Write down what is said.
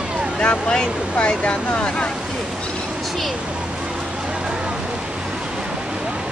Da mãe e do pai da nona aqui? Sim.